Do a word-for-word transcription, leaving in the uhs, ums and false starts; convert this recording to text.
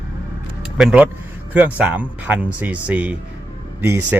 เป็นรถเครื่อง สามพัน ซีซี ดีเซล